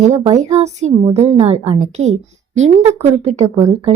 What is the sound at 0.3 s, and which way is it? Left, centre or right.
A woman's voice, right.